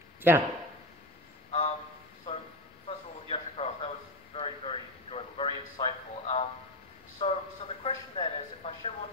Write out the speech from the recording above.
Yeah. So first of all, Yasher Koach, that was very, very enjoyable, very insightful. So the question then is, if Hashem wants